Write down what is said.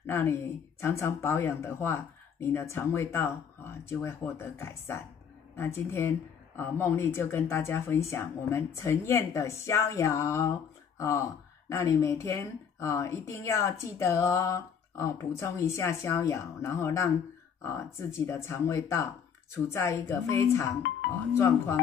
那你常常保养的话，你的肠胃道就会获得改善。那今天梦丽就跟大家分享我们陈燕的逍遥哦。那你每天一定要记得哦，补充一下逍遥，然后让自己的肠胃道处在一个非常状况。